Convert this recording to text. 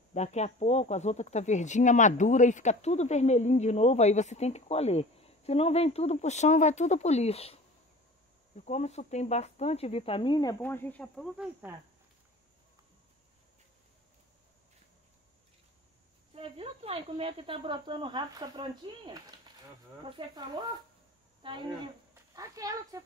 Daqui a pouco, as outras que tá verdinha, madura e fica tudo vermelhinho de novo, aí você tem que colher. Senão vem tudo pro chão, vai tudo pro lixo. E como isso tem bastante vitamina, é bom a gente aproveitar. Você viu, Tony, como é que tá brotando rápido essa plantinha? Uhum. Você falou? Tá indo de... Aquela que você